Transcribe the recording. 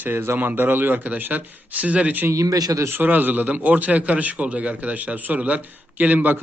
Zaman daralıyor arkadaşlar. Sizler için 25 adet soru hazırladım. Ortaya karışık olacak arkadaşlar sorular. Gelin bakalım.